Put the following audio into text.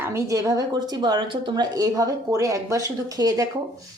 আমি যেভাবে করছি বরঞ্চ তোমরা এভাবে করে একবার শুধু খেয়ে দেখো।